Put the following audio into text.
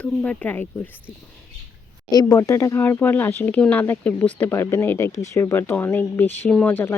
প্রথমবার ট্রাই করছি। এই ভর্তাটা খাওয়ার পর আসলে কেউ না দেখলে বুঝতে পারবে না এটা কিসের ভর্তা, অনেক বেশি মজা লাগে।